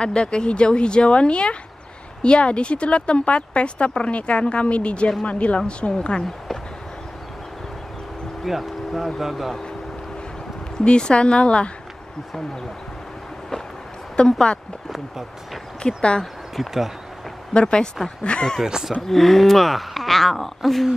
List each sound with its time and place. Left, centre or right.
0.0 s speech: left
8.5 s speech: centre
10.8 s speech: left
14.1 s speech: left
14.9 s speech: centre
16.0 s speech: left
16.5 s speech: centre
17.6 s speech: left
18.7 s speech: centre
18.9 s speech: centre